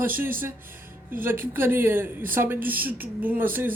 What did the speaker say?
Paşa ise rakip kaleye isabetli şut bulmasına.